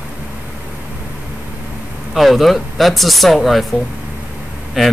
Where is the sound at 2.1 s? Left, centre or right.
Centre.